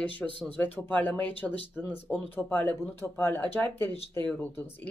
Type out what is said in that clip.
Yaşıyorsunuz ve toparlamaya çalıştığınız, onu toparla bunu toparla, acayip derecede yoruldunuz.